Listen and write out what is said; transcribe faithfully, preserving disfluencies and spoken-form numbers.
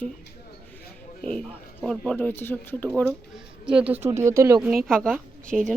এই পরপর রয়েছে সব ছোট বড়, যেহেতু স্টুডিওতে লোক নেই, ফাঁকা, সেই জন্য।